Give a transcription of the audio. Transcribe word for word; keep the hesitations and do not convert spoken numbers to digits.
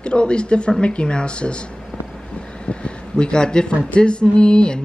Look at all these different Mickey Mouses. We got different Disney and